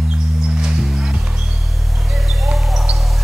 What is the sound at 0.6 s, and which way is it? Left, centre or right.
Music, centre.